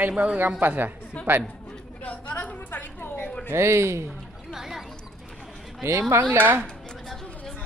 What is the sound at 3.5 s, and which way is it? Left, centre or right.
Speech, right.